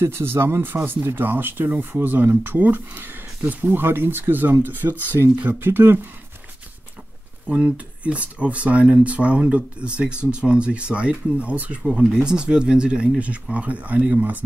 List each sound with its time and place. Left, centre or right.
0.0 s speech: right
7.4 s speech: right
12.1 s speech: centre; by 14.4 s right